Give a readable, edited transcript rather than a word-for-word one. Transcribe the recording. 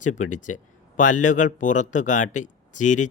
പിടിച്ച് പല്ലുകൾ പുറത്തു കാട്ടി.